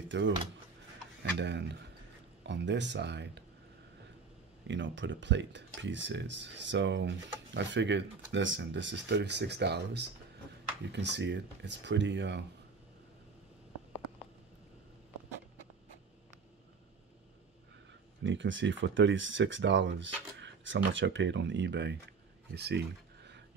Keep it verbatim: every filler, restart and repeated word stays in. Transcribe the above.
Through, and then on this side, you know, put a plate pieces. So I figured, listen, this is thirty-six dollars. You can see it, it's pretty, uh, and you can see for thirty-six dollars, so much I paid on eBay. You see.